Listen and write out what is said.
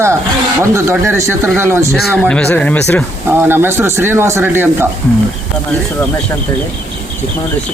ಬಂದು ದೊಡ್ಡೇರಿ ಕ್ಷೇತ್ರದಲ್ಲಿ ಒಂದು ಸೇವೆ ಮಾಡಿ. ನಿಮ್ಮ ಹೆಸರು? ನಮ್ಮ ಹೆಸರು ಶ್ರೀನಿವಾಸ ರೆಡ್ಡಿ ಅಂತ. ನನ್ನ ಹೆಸರು ರಮೇಶ್ ಅಂತೇಳಿ, ಚಿಕ್ಕಮಗಳೂರು.